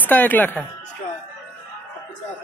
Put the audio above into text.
इसका 1 लाख है।